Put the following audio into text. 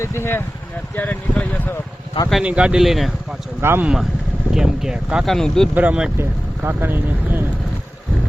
લીધી છે અને અત્યારે નીકળી જશો કાકાની ગાડી લઈને પાછો ગામમાં, કેમ કે કાકાનું દૂધ ભરવા માટે કાકાની.